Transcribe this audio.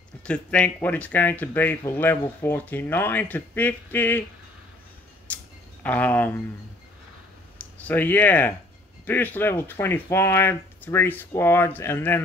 To think what it's going to be for level 49 to 50. So yeah, boost level 25, 3 squads, and then